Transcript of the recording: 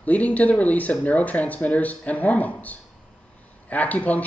leading to the release of neurotransmitters and hormones. Acupuncture.